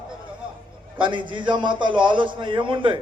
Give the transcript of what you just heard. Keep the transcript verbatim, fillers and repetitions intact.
కానీ జీజామాతలో ఆలోచన ఏముండే?